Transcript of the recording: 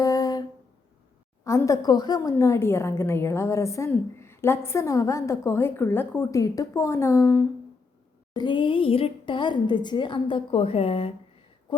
அந்த குகை முன்னாடி இறங்கின இளவரசன் லக்ஷனாவை அந்த குகைக்குள்ளே கூட்டிகிட்டு போனான். ஒரே இருட்டாக இருந்துச்சு அந்த குகை.